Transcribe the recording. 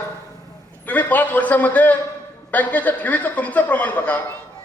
तुम्ही 5 वर्षामध्ये बँकेच्या ठेवीचं तुमचं प्रमाण बघा.